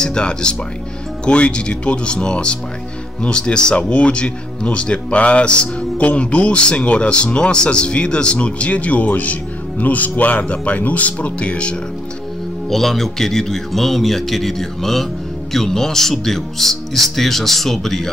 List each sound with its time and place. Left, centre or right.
0.0 s speech: left
12.6 s a man's voice: centre